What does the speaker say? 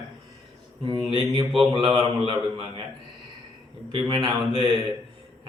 எங்கேயும் போக முடியல வர முடியல அப்படிம்பாங்க. இப்பயுமே நான் வந்து.